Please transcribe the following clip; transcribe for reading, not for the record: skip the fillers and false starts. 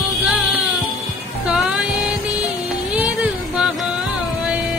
होगा काए नीर बहाए।